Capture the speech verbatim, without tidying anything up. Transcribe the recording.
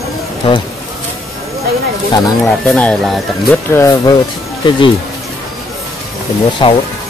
Thôi, khả năng là cái này là chẳng biết vợ thích cái gì thì mua sau ấy.